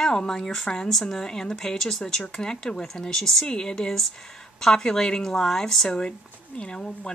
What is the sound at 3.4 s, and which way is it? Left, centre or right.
Speech, centre.